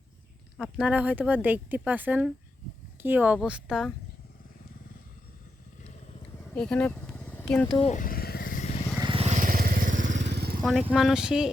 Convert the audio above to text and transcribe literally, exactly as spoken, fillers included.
আপনারা হয়তোবা দেখতে পাচ্ছেন কি অবস্থা। এখানে কিন্তু অনেক মানুষই।